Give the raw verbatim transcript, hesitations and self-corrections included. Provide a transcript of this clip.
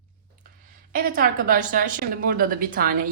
Evet arkadaşlar, şimdi burada da bir tane